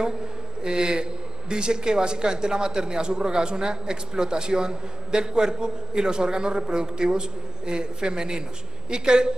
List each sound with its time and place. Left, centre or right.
0.7 s a man's voice: right